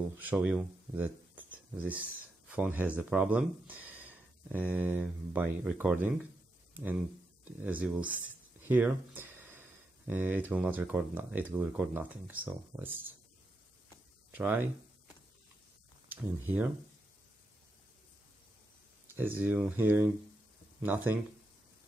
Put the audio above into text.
Show you that this phone has a problem by recording, and as you will hear, it will not record, it will record nothing. So let's try. And here, as you hearing, nothing.